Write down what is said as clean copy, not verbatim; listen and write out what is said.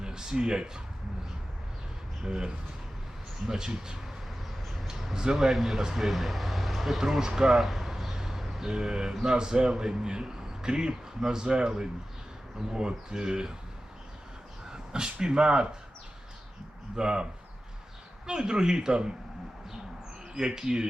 Сіять, значить, зелені рослини, петрушка на зелень, кріп на зелень, вот, шпінат, да. Ну і другі там, які.